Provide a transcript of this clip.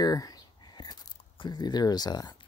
Here, clearly there is a